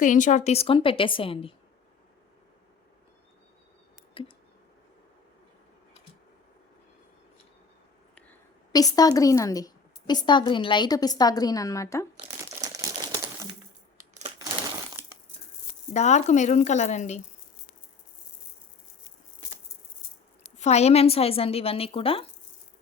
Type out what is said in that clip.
Screen shot తీసుకొని పెట్టేసేయండి. పిస్తా green అండి, పిస్తా గ్రీన్, లైట్ పిస్తా గ్రీన్ అనమాట. Dark maroon colour అండి. 5 mm సైజ్ అండి ఇవన్నీ కూడా.